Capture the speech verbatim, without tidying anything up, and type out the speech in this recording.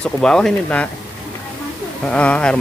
Masuk ke bawah ini, nak. Heeh, air.